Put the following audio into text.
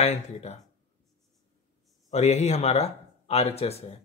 Sin theta, और यही हमारा RHS है।